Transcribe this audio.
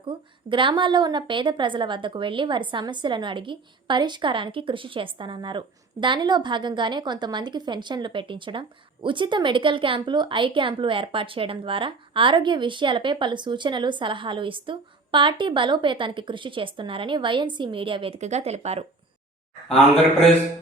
గ్రామాల్లో ఉన్న పేద ప్రజల వద్దకు వెళ్లి వారి సమస్యలను అడిగి పరిష్కారానికి కృషి చేస్తానన్నారు. దానిలో భాగంగానే కొంతమందికి పెన్షన్లు పెట్టించడం, ఉచిత మెడికల్ క్యాంపులు, ఐ క్యాంపులు ఏర్పాటు చేయడం ద్వారా ఆరోగ్య విషయాలపై పలు సూచనలు, సలహాలు ఇస్తూ పార్టీ బలోపేతానికి కృషి చేస్తున్నారని వైఎన్సీ మీడియా వేదికగా తెలిపారు. ఆంధ్రప్రదేశ్.